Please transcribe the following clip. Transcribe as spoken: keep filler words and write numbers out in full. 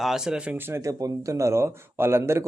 ఆసరా pension అయితే పొందుతున్నారో వాళ్ళందరికీ.